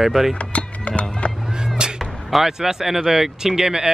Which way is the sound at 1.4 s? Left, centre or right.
Right.